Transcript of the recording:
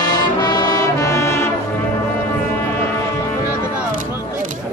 (no speech)